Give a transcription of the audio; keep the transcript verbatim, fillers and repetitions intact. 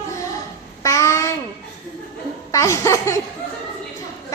แป้ง แป้ง